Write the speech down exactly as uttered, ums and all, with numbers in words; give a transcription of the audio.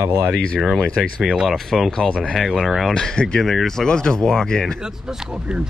A lot easier. Normally it takes me a lot of phone calls and haggling around. Again, you're just like, let's just walk in. Let's, let's go up here and